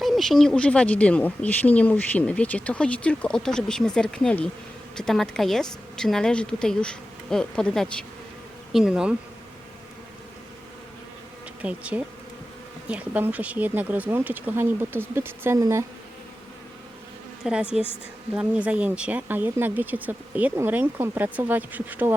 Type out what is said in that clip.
Starajmy się nie używać dymu, jeśli nie musimy. Wiecie, to chodzi tylko o to, żebyśmy zerknęli, czy ta matka jest, czy należy tutaj już poddać inną. Czekajcie. Ja chyba muszę się jednak rozłączyć, kochani, bo to zbyt cenne teraz jest dla mnie zajęcie, a jednak wiecie co, jedną ręką pracować przy pszczołach.